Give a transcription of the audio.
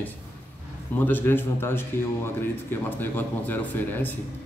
Uma das grandes vantagens que eu acredito que a Marcenaria 4.0 oferece